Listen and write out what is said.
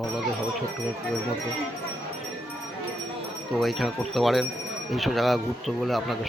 আপনাদের হবে ছোট্ট মেট্রোর মধ্যে। তো এইখানে করতে পারেন। এইসব জায়গায় ঘুরতে গেলে আপনাকে।